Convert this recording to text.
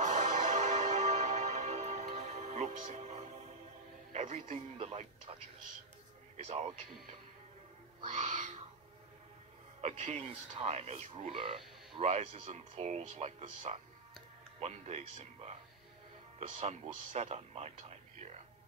Look, Simba. Everything the light touches is our kingdom. Wow. A king's time as ruler rises and falls like the sun. One day, Simba, the sun will set on my time here.